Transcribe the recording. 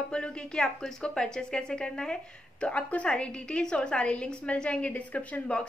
आप बोलोगे कि आपको इसको परचेस कैसे करना है, तो आपको सारी डिटेल्स और सारे लिंक्स मिल जाएंगे डिस्क्रिप्शन बॉक्स।